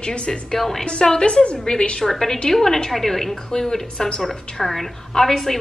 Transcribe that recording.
Juices going. So this is really short, but I do want to try to include some sort of turn. Obviously,